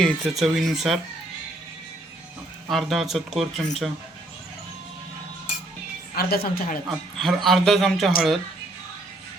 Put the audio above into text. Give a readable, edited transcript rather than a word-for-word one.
घ्यायचं चवीनुसार, अर्धा चतकोर चमचा. अर्धा चमचा हळद. अर्धा चमचा हळद.